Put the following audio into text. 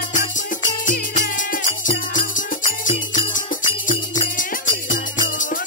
टपकी रे श्याम तेरी झांकी में। मेरा जोगी।